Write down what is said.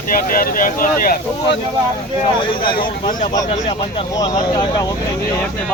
13, 13 રૂપિયા, 113, 14, 15, 15 રૂપિયા, 15, 16, 17, 18, 19, 20, 21.